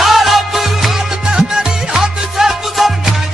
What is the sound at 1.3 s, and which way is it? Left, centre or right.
Music, right.